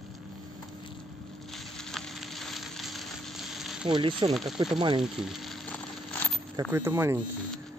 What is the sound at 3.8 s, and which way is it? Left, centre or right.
Speech, right.